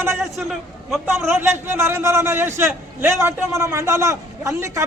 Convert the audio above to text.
అన్న చేసిండు, మొత్తం రోడ్లు వేసిన నరేందర్ అన్న చేసే, లేదంటే మన మండల అన్ని.